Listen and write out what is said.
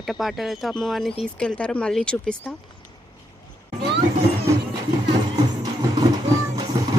పాటలతో అమ్మవారిని తీసుకెళ్తారు. మళ్ళీ చూపిస్తా.